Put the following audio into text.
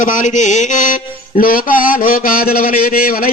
పాలితే లోకా లోకాజలవలే వలయ.